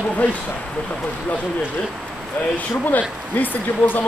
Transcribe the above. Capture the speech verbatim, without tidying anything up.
Wejścia, można powiedzieć, dla żołnierzy. E, Śrubunek, miejsce, gdzie było